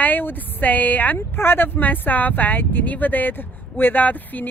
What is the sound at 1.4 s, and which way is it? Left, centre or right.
Speech, left.